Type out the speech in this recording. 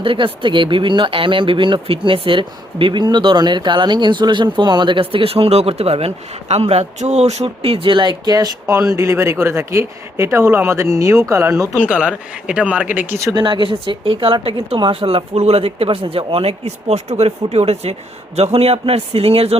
আমাদের কাছ থেকে বিভিন্ন বিভিন্ন ফিটনেসের বিভিন্ন ধরনের colouring insulation foam আমাদের কাছ থেকে সংগ্রহ করতে পারবেন। আমরা 64 জেলায় cash on delivery করে থাকি। এটা হলো আমাদের নিউ কালার, নতুন কালার। এটা মার্কেটে কিছুদিন আগে এসেছে। এই কালারটা কিন্তু মাশাআল্লাহ ফুলগুলো দেখতে পাচ্ছেন যে অনেক স্পষ্ট করে ফুটে উঠেছে। যখনই আপনার সিলিংয়ের জন্য।